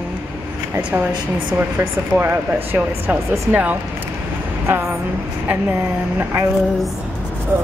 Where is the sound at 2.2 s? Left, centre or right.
Right.